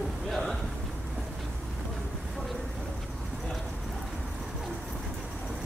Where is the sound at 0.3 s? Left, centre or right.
Centre.